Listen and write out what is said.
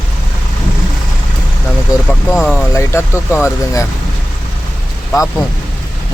நமக்கு ஒரு பக்கம் லைட்டாக தூக்கம் வருதுங்க. பார்ப்போம்.